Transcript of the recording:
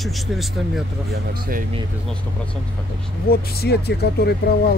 1400 метров. И она вся имеет износ 100% по качеству? Вот все те, которые провалы.